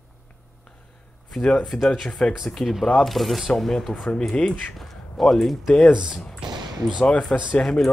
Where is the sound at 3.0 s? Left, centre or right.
Centre.